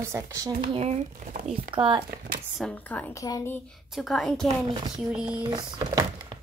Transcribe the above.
Section here, we've got some cotton candy, two cotton candy cuties.